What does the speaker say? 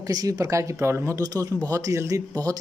किसी भी प्रकार की प्रॉब्लम हो दोस्तों, उसमें बहुत ही जल्दी बहुत।